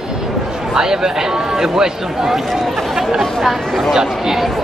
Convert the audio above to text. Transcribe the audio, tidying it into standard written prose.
I have a question for you. I'm just kidding.